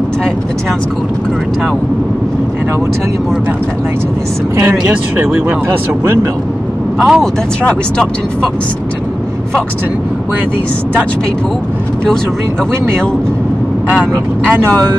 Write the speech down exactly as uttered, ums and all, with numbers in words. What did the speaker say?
The town's called Kuratau, and I will tell you more about that later. There's some very... And yesterday we went oh. past a windmill. Oh, that's right. We stopped in Foxton, Foxton, where these Dutch people built a, a windmill um, anno.